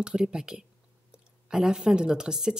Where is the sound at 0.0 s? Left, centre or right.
Centre.